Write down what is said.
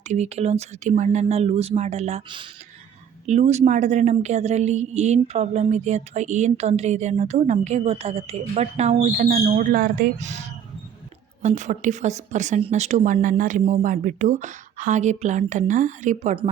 ಕೆಲವೊಂದು ಸರ್ತಿ ಮಣ್ಣನ್ನು ಲೂಸ್ ಮಾಡಲ್ಲ. ಲೂಸ್ ಮಾಡಿದ್ರೆ ನಮಗೆ ಅದರಲ್ಲಿ ಏನು ಪ್ರಾಬ್ಲಮ್ ಇದೆ ಅಥವಾ ಏನು ತೊಂದರೆ ಇದೆ ಅನ್ನೋದು ನಮಗೆ ಗೊತ್ತಾಗುತ್ತೆ. ಬಟ್ ನಾವು ಇದನ್ನು ನೋಡಲಾರ್ದೆ ಒಂದು 40%ನಷ್ಟು ಮಣ್ಣನ್ನು ರಿಮೂವ್ ಮಾಡಿಬಿಟ್ಟು ಹಾಗೆ ಪ್ಲಾಂಟನ್ನು ರಿಪಾಟ್.